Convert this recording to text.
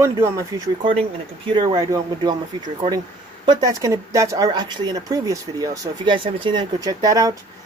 Going to do all my future recording in a computer where I'm going to do all my future recording, but that's actually in a previous video. So if you guys haven't seen that, go check that out.